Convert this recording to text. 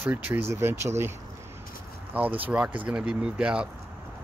Fruit trees eventually. All this rock is going to be moved out.